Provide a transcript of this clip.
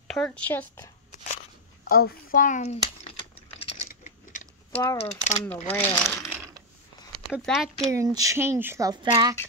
Purchased a farm far from the rails. But that didn't change the fact.